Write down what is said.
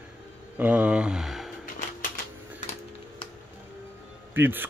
Під.